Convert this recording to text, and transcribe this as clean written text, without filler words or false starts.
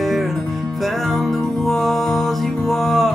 And I found the walls you walked.